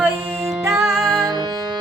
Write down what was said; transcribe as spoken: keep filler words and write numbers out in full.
হইতাম।